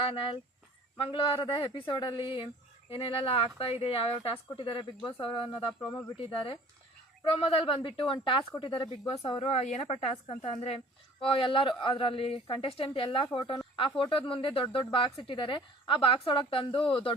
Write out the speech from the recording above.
Channel. ಮಂಗಳವಾರದ ಎಪಿಸೋಡಲ್ಲಿ ಏನೇನೆಲ್ಲ ಆಗ್ತಾ ಇದೆ, ಯಾವ್ಯಾವ ಟಾಸ್ಕ್ ಕೊಟ್ಟಿದ್ದಾರೆ ಬಿಗ್ ಬಾಸ್ ಅವರು ಅನ್ನೋದು ಪ್ರೋಮೋ ಬಿಟ್ಟಿದ್ದಾರೆ. ಪ್ರೋಮೋದಲ್ಲಿ ಬಂದ್ಬಿಟ್ಟು ಒಂದು ಟಾಸ್ಕ್ ಕೊಟ್ಟಿದ್ದಾರೆ ಬಿಗ್ ಬಾಸ್ ಅವರು. ಏನಪ್ಪ ಟಾಸ್ಕ್ ಅಂತ ಅಂದರೆ, ಎಲ್ಲರೂ ಅದರಲ್ಲಿ ಕಂಟೆಸ್ಟೆಂಟ್ ಎಲ್ಲ ಫೋಟೋ, ಆ ಫೋಟೋದ ಮುಂದೆ ದೊಡ್ಡ ದೊಡ್ಡ ಬಾಕ್ಸ್ ಇಟ್ಟಿದ್ದಾರೆ. ಆ ಬಾಕ್ಸ್ ಒಳಗೆ ತಂದು ದೊಡ್ಡ.